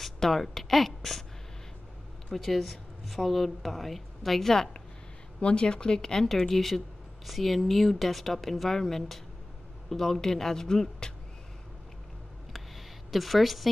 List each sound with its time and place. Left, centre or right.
0.0 s speech: centre
2.3 s a woman's voice: centre
5.4 s speech: left
6.2 s a woman's voice: centre
12.5 s a sound: centre